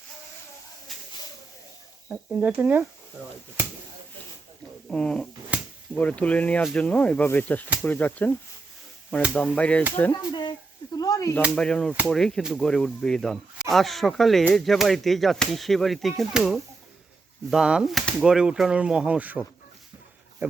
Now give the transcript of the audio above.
গড়ে তুলে নেওয়ার জন্য এভাবে চেষ্টা করে যাচ্ছেন, মানে ধান বাইরে যাচ্ছেন। ধান বাইরানোর পরেই কিন্তু গড়ে উঠবে এই ধান। আজ সকালে যে বাড়িতে যাচ্ছি সেই বাড়িতে কিন্তু ধান গড়ে উঠানোর মহোৎসব।